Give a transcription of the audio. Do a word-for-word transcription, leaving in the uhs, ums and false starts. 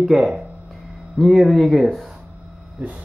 ケー、にエルディーケーです。よし。